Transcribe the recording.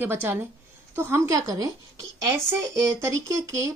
बचा लें। तो हम क्या करें कि ऐसे तरीके के।